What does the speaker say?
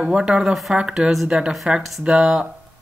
What are the factors that affects the